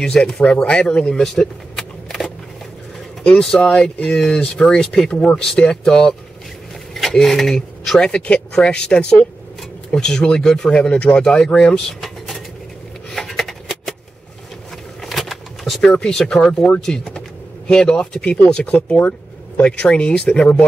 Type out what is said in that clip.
Used that in forever. I haven't really missed it. Inside is various paperwork stacked up, a traffic crash stencil, which is really good for having to draw diagrams, a spare piece of cardboard to hand off to people as a clipboard, like trainees that never bought.